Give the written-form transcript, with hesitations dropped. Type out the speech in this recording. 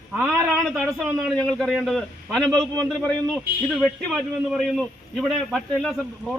ആരാണ് തടസ്സമെന്നാണ് ഞങ്ങൾക്കറിയേണ്ടത്. വനം വകുപ്പ് മന്ത്രി പറയുന്നു ഇത് വെട്ടിമാറ്റുമെന്ന് പറയുന്നു. ഇവിടെ മറ്റെല്ലാ.